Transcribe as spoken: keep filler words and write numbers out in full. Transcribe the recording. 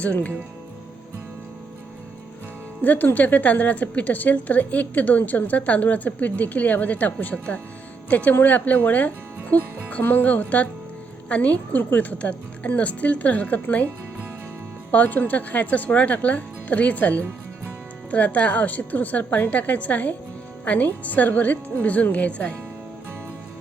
भिजवून घेऊ. जर तुमच्याकडे तांदळाचं पीठ असेल तर एक ते दोन चमचा तांदूळाचं पीठ देखील यामध्ये टाकू शकता. त्याच्यामुळे आपल्या वड्या खूप खमंग होतात आणि कुरकुरीत होतात. आणि नसतील तर हरकत नाही, पाव चमचा खायचा सोडा टाकला तरीही चालेल. तर आता आवश्यकतेनुसार पाणी टाकायचं आहे आणि सरभरीत भिजवून घ्यायचं आहे.